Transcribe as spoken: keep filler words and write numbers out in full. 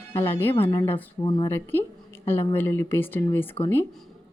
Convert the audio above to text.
అలాగే one and half spoon వరకు అల్లం వెల్లుల్లి పేస్ట్ని వేసుకొని.